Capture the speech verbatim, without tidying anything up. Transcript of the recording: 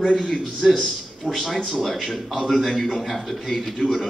Already exists for site selection, other than you don't have to pay to do it.